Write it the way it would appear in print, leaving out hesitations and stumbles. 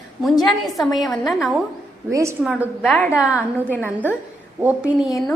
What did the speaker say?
ಮುಂಜಾನೆ ಸಮಯವನ್ನು ನಾವು ವೇಸ್ಟ್ ಮಾಡೋದು ಬೇಡ ಅನ್ನೋದೇ ನಂದು ಒಪಿನಿಯನ್ನು.